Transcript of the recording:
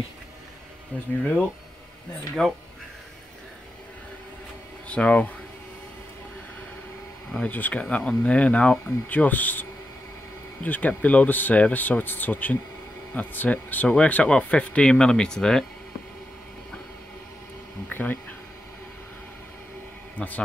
There's my rule. There we go. So I just get that on there now and just get below the surface so it's touching. That's it. So it works out about 15 millimeter there. Okay. That's